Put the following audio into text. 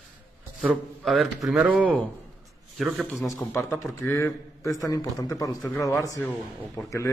Pero, a ver, primero quiero que pues nos comparta por qué es tan importante para usted graduarse o por qué le